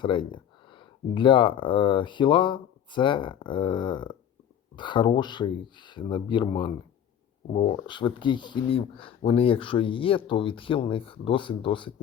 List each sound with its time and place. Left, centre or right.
0.0 s speech: centre